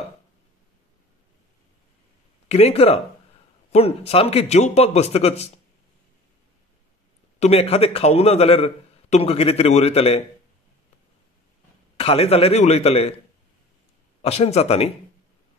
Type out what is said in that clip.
कितेंय करा, पूण सामकें जेवपाक बसतकच तुमी एखादें खावंक ना जाल्यार तुमकां कितें तरी उलयतले, खालें जाल्यारूय उलयतले, अशेंच जाता न्ही?